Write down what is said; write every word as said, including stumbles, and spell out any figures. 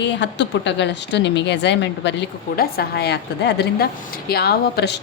ಹತ್ತು ಪುಟಗಳಷ್ಟು ನಿಮಗೆ ಅಸೈನ್ಮೆಂಟ್ ಬರೀಲಿಕ್ಕೂ ಕೂಡ ಸಹಾಯ ಆಗ್ತದೆ. ಅದರಿಂದ ಯಾವ ಪ್ರಶ್ನೆ.